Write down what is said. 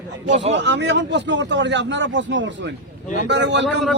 প্রশ্ন, আমি এখন প্রশ্ন করতে পারি যে আপনারা প্রশ্ন করছেন, আপনারা welcome.